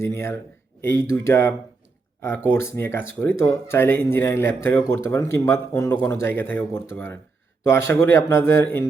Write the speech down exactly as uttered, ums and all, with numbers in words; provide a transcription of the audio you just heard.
Engineer এই দুইটা course নিয়ে কাজ করি। তো চাইলে ইঞ্জিনিয়ারিং ল্যাব থেকেও করতে পারেন কিংবা অন্য কোনো জায়গা থেকেও করতে পারেন। তো আশা করি আপনাদের।